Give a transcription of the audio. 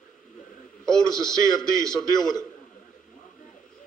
Oldest is CFD, so deal with it.